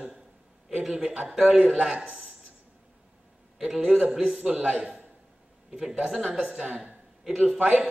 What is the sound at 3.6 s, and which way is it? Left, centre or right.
Speech, centre.